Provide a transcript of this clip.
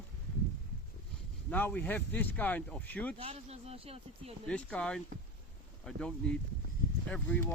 Now we have this kind of shoots. Зараз у нас залишилися ці однорічні. This kind. I don't need every.